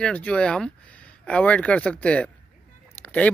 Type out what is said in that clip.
जो है हम अवॉइड कर सकते हैं। कई।